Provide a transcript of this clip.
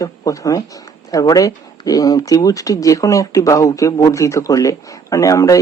প্রথমে। তারপরে ত্রিভুজটির যে কোনো একটি বাহুকে বর্ধিত করলে, মানে আমরা